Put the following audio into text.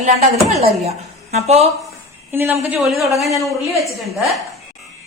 അല്ലാണ്ട് അതിൽ വെള്ളമില്ല. അപ്പോ ഇനി നമുക്ക് ജോലി തുടങ്ങാൻ ഞാൻ ഉരുളി വെച്ചിട്ടുണ്ട്.